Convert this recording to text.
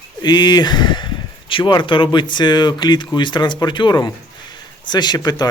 І чи варто робити цю клітку із транспортером, це ще питання.